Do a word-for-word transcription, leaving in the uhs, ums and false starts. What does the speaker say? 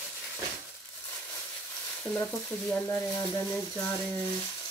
Sembra proprio di andare a danneggiare.